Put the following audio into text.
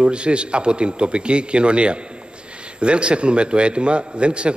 Από την τοπική κοινωνία. Δεν ξεχνούμε το αίτημα, δεν ξεχνούμε.